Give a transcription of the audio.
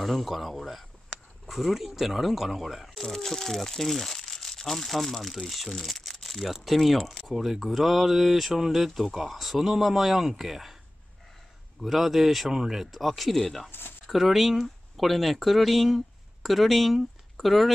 なるんかな、これ。くるりんってなるんかな、これ。さあ、ちょっとやってみよう。アンパンマンと一緒にやってみよう。これグラデーションレッドか。そのままやんけ。グラデーションレッド。あ、綺麗だ。くるりん。これね、くるりん、くるりん、くるりん。